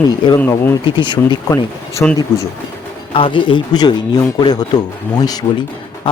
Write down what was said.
এবং নবমী তিথির সন্ধিক্ষণে সন্ধি পুজো। আগে এই পুজোয় নিয়ম করে হতো মহিষ বলি।